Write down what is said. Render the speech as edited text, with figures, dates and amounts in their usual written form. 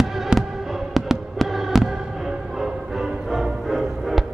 (no speech)